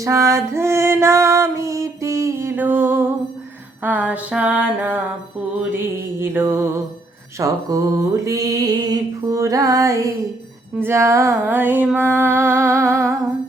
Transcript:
সাধনা মিটিল, আশা না পুরিল, সকলি ফুরায়ে যায় মা।